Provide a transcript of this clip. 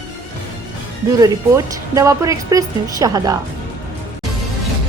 Bureau report, Navapur express news, Shahada.